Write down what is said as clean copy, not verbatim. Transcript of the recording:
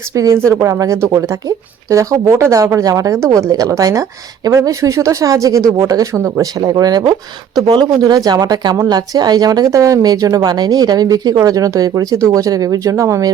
এক্সপিরিয়েন্সের উপর আমরা কিন্তু করে থাকি। তো দেখো বোটা দেওয়ার পর জামাটা কিন্তু বদলে গেল, তাই না? এবার আমি সুই সুতোর সাহায্যে কিন্তু বোটাকে সুন্দর করে সেলাই করে নেব। তো বলো বন্ধুরা, জামাটা কেমন লাগছে? আর এই জামাটা কিন্তু আমার মেয়ের জন্য বানাইনি, এটা আমি বিক্রি করার জন্য তৈরি করেছি 2 বছরের বেবির জন্য। আমার মেয়ের।